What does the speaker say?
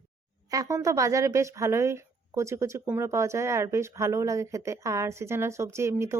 এখন তো বাজারে বেশ ভালোই কচি কচি কুমড়ো পাওয়া যায় আর বেশ ভালোও লাগে খেতে। আর সিজনাল সবজি এমনিতেও।